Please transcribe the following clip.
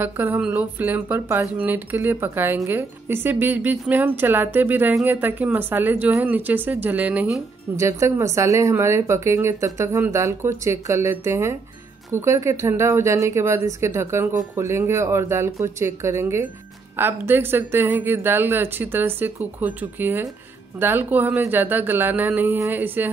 ढककर हम low flame पर 5 मिनट के लिए पकाएंगे। इसे बीच बीच में हम चलाते भी रहेंगे ताकि मसाले जो है नीचे से जले नहीं। जब तक मसाले हमारे पकेंगे तब तक हम दाल को चेक कर लेते हैं। कुकर के ठंडा हो जाने के बाद इसके ढक्कन को खोलेंगे और दाल को चेक करेंगे। आप देख सकते हैं कि दाल अच्छी तरह से कुक हो चुकी है। दाल को हमें ज़्यादा गलाना नहीं है, इसे।